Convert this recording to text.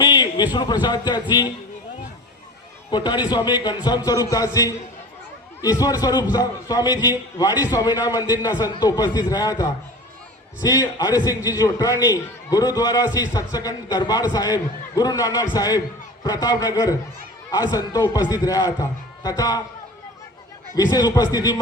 વિષ્ણુ પ્રસાદજી, કોઠારી સ્વામી ઘનશ્યામ સ્વરૂપદાસજી, ઈશ્વર સ્વરૂપ સ્વામીજી, વાડી સ્વામિનારાયણ મંદિરના સંતો ઉપસ્થિત રહ્યા હતા. શ્રી હરિસિંહજી ચોટરાની, ગુરુદ્વારા શ્રી સત્સંગ દરબાર સાહેબ, ગુરુ નાનક સાહેબ, પ્રતાપનગર, આ સંતો ઉપસ્થિત રહ્યા હતા તથા વિશેષ ઉપસ્થિતિમાં.